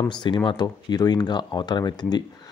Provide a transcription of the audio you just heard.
సినిమాతో హీరోయిన్గా అవతారమెత్తింది.